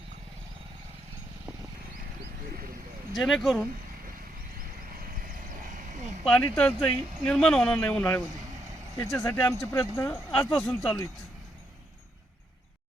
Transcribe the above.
जेणेकरून पाणी टंचाई निर्माण होणार नाही उन्हाळ्यामध्ये, याच्यासाठी आमचे प्रयत्न आजपासून चालू आहेत.